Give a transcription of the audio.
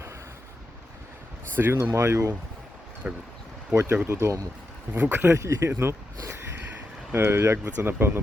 Все рівно маю так, потяг додому в Україну. Як би це, напевно,